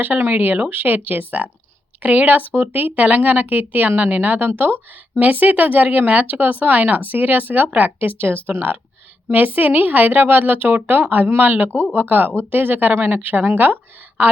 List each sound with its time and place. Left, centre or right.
0.0 s speech: right
5.1 s speech: right